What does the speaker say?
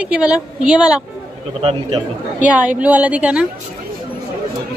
ये वाला तो बता नहीं क्या। ये ब्लू वाला दिखाना।